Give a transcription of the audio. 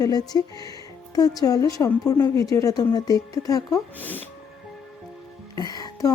চলেছি। তো চলো সম্পূর্ণ ভিডিওটা তোমরা দেখতে থাকো। তো।